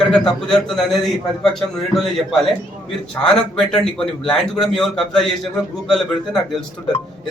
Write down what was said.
తప్పు జరుగుతుంది అనేది ప్రతిపక్షం ఉండేటోళ్ళే చెప్పాలి. మీరు చాలా పెట్టండి. కొన్ని ల్యాండ్స్ కూడా మీ వాళ్ళు కబ్జా చేసినా కూడా గ్రూప్లలో పెడితే నాకు తెలుస్తుంటారు.